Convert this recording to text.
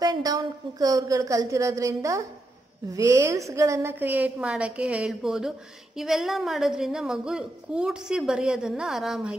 And down ಕರ್ವ್ಗಳು ಕಲ್ತಿರೋದ್ರಿಂದ ವೇವ್ಸ್ಗಳನ್ನು create ಮಾಡೋಕ್ಕೆ ಹೇಳ್ಬೋದು. ಇವೆಲ್ಲ ಮಾಡೋದ್ರಿಂದ ಮಗು ಕೂಡಿಸಿ ಬರೆಯೋದನ್ನು ಆರಾಮಾಗಿ.